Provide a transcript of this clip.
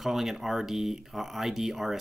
Calling it IDRSA.